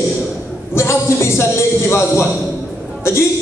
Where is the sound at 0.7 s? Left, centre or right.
Left.